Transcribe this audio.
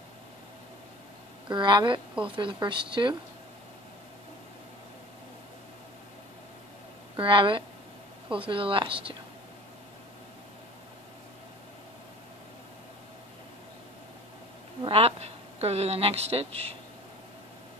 Grab it, pull through the first two, grab it, pull through the last two. Wrap, go through the next stitch.